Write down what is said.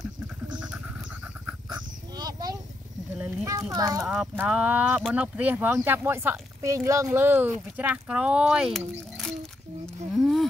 ទៅលៀកគីបានល្អដបើនៅផ្ទះផងចាប់បោចសក់ទាញឡើងលើពីច្រាស់ក្រោយ។